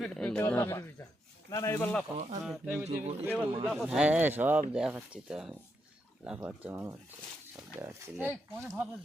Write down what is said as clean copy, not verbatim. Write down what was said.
না না, এবার লাফা। হ্যাঁ, সব দেখাচ্ছি তো আমি, লাফাচ্ছে মাফাচ্ছে সব দেখাচ্ছি।